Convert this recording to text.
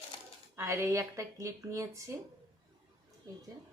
আর এই একটা ক্লিপ নিয়েছি, এই যে।